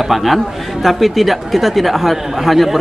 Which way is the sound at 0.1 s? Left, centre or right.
Centre.